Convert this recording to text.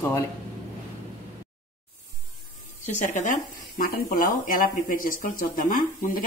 చూసారు కదా, మటన్ పులావ్ ఎలా ప్రిపేర్ చేసుకోవాలో చూద్దామా. ముందుగా